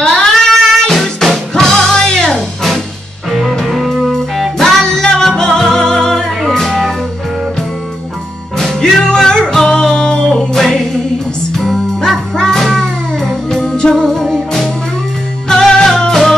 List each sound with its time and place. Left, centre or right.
0.0 s child singing: centre
0.9 s music: centre
3.3 s music: centre
4.1 s music: centre
8.5 s music: centre
12.4 s music: centre
15.4 s music: centre